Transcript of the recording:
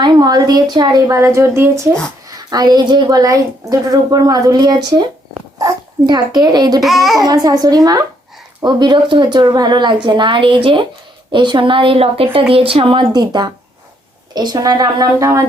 মল দিয়েছে আর এই বালাজোর দিয়েছে। আর এই যে গলায় দুটোর উপর মাদুলি আছে ঢাকের, এই দুটো দিয়েছে আমার শাশুড়ি মা। ও বিরক্ত হচ্ছে, ওর ভালো লাগছে না। আর এই যে এই সোনার এই লকেটটা দিয়েছে আমার দিদা, এই সোনার রাম নামটা আমার।